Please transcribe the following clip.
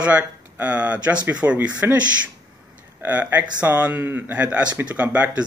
Just before we finish, Exxon had asked me to come back to